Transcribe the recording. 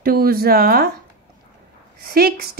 2 za 16.